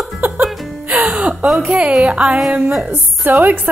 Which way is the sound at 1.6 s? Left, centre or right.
Right.